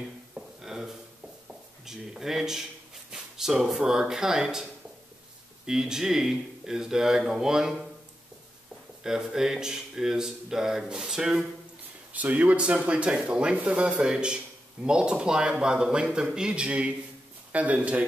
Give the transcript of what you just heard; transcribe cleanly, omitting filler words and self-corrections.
F, G, H. So for our kite, EG is diagonal 1, FH is diagonal 2. So you would simply take the length of FH, multiply it by the length of EG, and then take